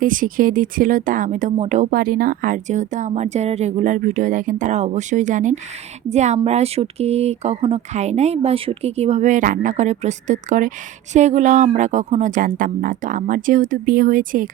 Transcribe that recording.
শিখিয়ে দিচ্ছিল, তা আমি তো মোটেও পারি না। আর যেহেতু আমার যারা রেগুলার ভিডিও দেখেন তারা অবশ্যই জানেন যে আমরা শুটকি কখনো খাই নাই বা শুটকি কীভাবে রান্না করে প্রস্তুত করে সেগুলোও আমরা কখনো জানতাম না। তো আমার যেহেতু বিয়ে হয়েছে।